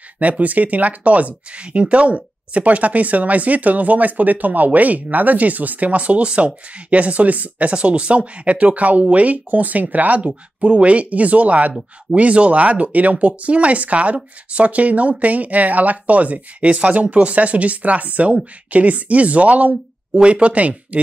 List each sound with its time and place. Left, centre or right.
0.2 s speech: right
7.7 s speech: right